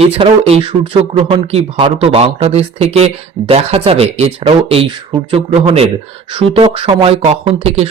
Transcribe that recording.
এছাড়াও এই সূর্যগ্রহণ কি ভারত ও বাংলাদেশ থেকে দেখা যাবে? এছাড়াও এই সূর্যগ্রহণের সূতক সময় কখন থেকে